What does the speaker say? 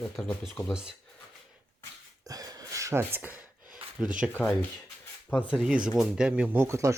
Тернопільська область. Шацьк. Люди чекають. Пан Сергій дзвонить, де мого котла.